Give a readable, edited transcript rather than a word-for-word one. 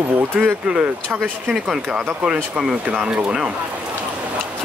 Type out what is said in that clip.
뭐 어떻게 했길래 차게 식히니까 이렇게 아닥거리는 식감이 이렇게 나는가 보네요.